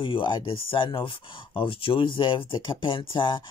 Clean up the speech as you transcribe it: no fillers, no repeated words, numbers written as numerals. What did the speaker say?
You are the son of Joseph the carpenter.